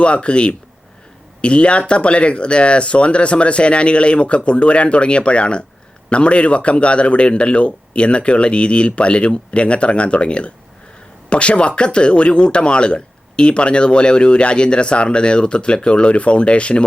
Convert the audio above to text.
ഒഴിവാക്കുകയും ഇല്ലാത്ത പല സ്വാതന്ത്ര്യ സമര സേനാനികളെയും ഒക്കെ കൊണ്ടുവരാൻ തുടങ്ങിയപ്പോഴാണ് നമ്മുടെ ഒരു വക്കം ഖാദർ ഇവിടെ ഉണ്ടല്ലോ എന്നൊക്കെയുള്ള രീതിയിൽ പലരും രംഗത്തിറങ്ങാൻ തുടങ്ങിയത്. പക്ഷേ വക്കത്ത് ഒരു കൂട്ടം ആളുകൾ ഈ പറഞ്ഞതുപോലെ ഒരു രാജേന്ദ്ര സാറിന്റെ നേതൃത്വത്തിലൊക്കെയുള്ള ഒരു ഫൗണ്ടേഷനും.